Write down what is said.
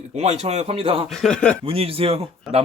52,000원에 팝니다. 문의해주세요.